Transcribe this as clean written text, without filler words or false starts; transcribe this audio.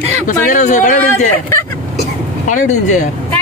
படம் எப்படி இருந்துச்சு? படம் எப்படி இருந்துச்சு?